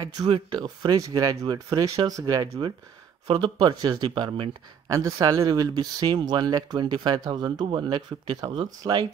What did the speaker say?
Graduate, fresh graduate, freshers graduate for the purchase department, and the salary will be same 1,25,000 to 1,50,000, slightly.